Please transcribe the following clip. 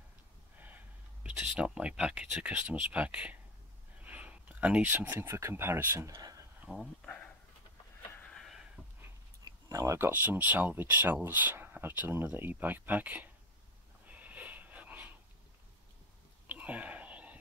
But it's not my pack, it's a customer's pack. I need something for comparison. On. Now I've got some salvage cells out of another e-bike pack.